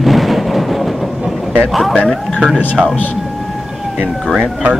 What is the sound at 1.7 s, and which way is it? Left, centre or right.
Speech, centre.